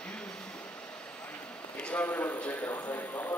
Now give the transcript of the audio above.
1番乗り場にご注意ください。